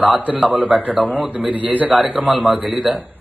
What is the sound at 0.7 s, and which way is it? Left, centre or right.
A man's voice, right.